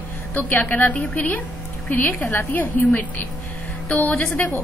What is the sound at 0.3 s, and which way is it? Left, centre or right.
A woman's voice, left.